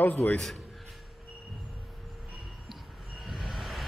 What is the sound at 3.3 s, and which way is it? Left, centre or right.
Vehicle, centre.